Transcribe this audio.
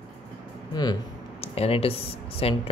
And it is centered.